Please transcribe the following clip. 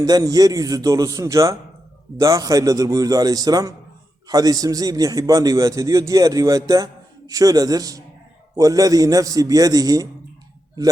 Yeryüzü dolusunca daha hayırlıdır buyurdu aleyhisselam. Hadisimizi İbn Hibban rivayet ediyor. Diğer rivayette şöyledir. وَالَّذ۪ي nefsi biyedihi.